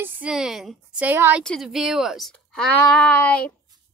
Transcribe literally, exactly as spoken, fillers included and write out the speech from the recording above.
Listen, say hi to the viewers. Hi.